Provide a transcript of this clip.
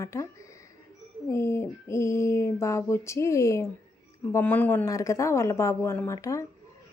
ఈ బాబు వచ్చి బొమ్మను కొన్నారు కదా, వాళ్ళ బాబు అనమాట.